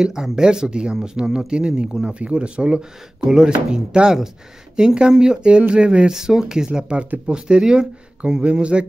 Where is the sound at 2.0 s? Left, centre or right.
Right.